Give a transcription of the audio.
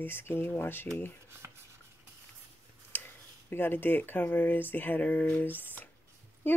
Skinny washi. We got the date covers, the headers. You